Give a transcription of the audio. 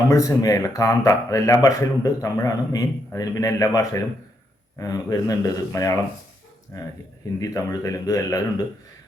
തമിഴ് സിനിമയായുള്ള കാന്ത, അതെല്ലാ ഭാഷയിലുണ്ട്. തമിഴാണ് മെയിൻ. അതിന് പിന്നെ എല്ലാ ഭാഷയിലും വരുന്നുണ്ട്. ഇത് മലയാളം, ഹിന്ദി, തമിഴ്, തെലുങ്ക് എല്ലാവരും ഉണ്ട്.